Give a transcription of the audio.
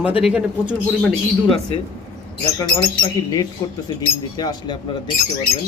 আমাদের এখানে প্রচুর পরিমাণে ইঁদুর আছে, যার কারণে অনেক পাখি লেট করতেছে ডিম দিতে। আসলে আপনারা দেখতে পারবেন।